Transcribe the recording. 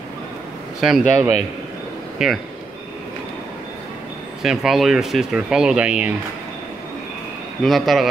Sam, that way. Here. Sam, follow your sister. Follow Diane. 누나 따라가.